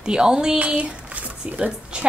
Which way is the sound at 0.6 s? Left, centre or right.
Right.